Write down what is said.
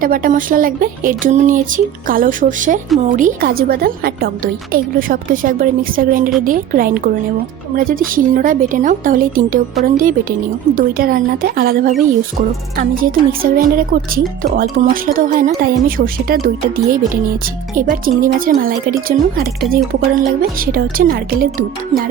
বাটা মশলা লাগবে, এর জন্য নিয়েছি কালো সর্ষে, মৌরি, কাজু বাদাম আর টক দই। এগুলো সব কিছু একবারে মিক্সার গ্রাইন্ডারে দিয়ে গ্রাইন্ড করে নেব। তোমরা যদি শিলনোড়া বেটে নাও তাহলে এই তিনটে উপকরণ দিয়ে বেটে নিও। দইটা রান্নাতে আলাদাভাবে ইউজ করো। আমি যেহেতু মিক্সার গ্রাইন্ডারে করছি তো অল্প মশলা তো হয় না, তাই আমি সর্ষেটা দইটা দিয়েই বেটে নিয়েছি। এবার চিংড়ি মাছের মালাইকারির জন্য আরেকটা যে উপকরণ লাগবে সেটা হচ্ছে নারকেলের দুধ।